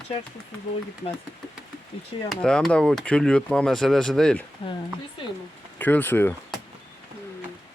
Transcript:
İçer susuzluğu gitmez. İçi yanar. Tamam da bu kül yutma meselesi değil. Kül suyu mu? Kül suyu.